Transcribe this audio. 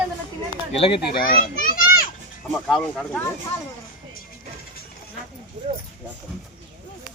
ఇలాగే తీరా. అమ్మ కావాలని కడగండి.